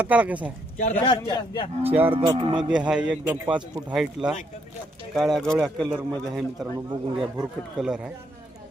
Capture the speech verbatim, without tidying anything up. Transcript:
दाताला कसा आहे? चार दात मध्ये आहे, एकदम पाच फूट हाईटला, काळ्या गवळ्या कलर मध्ये आहे मित्रांनो. बघून घ्या, भुरकट कलर आहे.